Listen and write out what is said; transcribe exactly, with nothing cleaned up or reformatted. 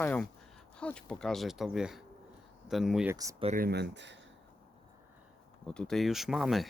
Chodź, pokażę tobie ten mój eksperyment. Bo tutaj już mamy.